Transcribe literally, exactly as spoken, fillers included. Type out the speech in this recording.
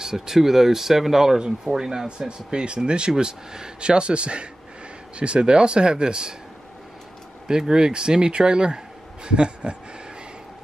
So two of those, seven dollars and forty-nine cents a piece. And then she was, she also said, she said they also have this big rig semi-trailer.